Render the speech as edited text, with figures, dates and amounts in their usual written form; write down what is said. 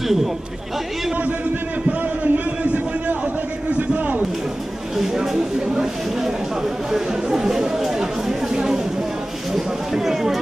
А і кожної людини право на мирне зібрання, отак як ми зібрали.